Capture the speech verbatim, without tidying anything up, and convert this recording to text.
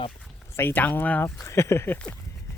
สีจังนะครับ